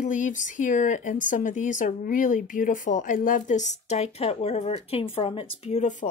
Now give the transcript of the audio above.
Leaves here, and some of these are really beautiful. I love this die cut wherever it came from. It's beautiful.